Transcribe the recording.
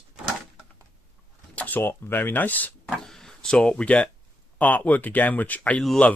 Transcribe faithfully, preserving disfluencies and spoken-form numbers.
So very nice. So we get artwork again, which I love.